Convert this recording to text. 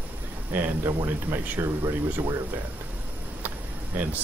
And I wanted to make sure everybody was aware of that. And